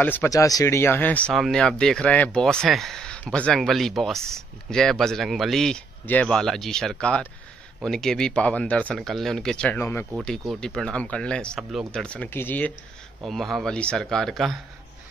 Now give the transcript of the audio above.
40-50 सीढ़ियाँ हैं। सामने आप देख रहे हैं बॉस हैं, बजरंगबली बॉस। जय बजरंगबली, जय बालाजी सरकार। उनके भी पावन दर्शन कर लें, उनके चरणों में कोटि कोटि प्रणाम कर लें। सब लोग दर्शन कीजिए और महाबली सरकार का।